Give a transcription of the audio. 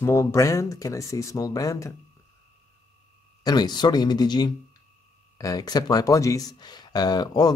Small brand, can I say small brand? Anyway, sorry Umidigi, accept my apologies. All